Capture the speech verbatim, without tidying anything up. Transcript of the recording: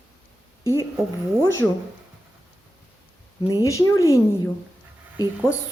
І обвожу нижню лінію і косу.